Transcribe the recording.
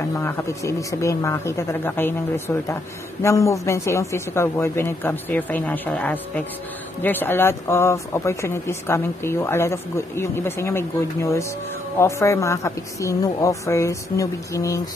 Mga kapiksi. Ibig sabihin, makakita talaga kayo ng resulta ng movement sa iyong physical world when it comes to your financial aspects. There's a lot of opportunities coming to you. A lot of good, yung iba sa inyo may good news offer, mga kapiksi, new offers, new beginnings.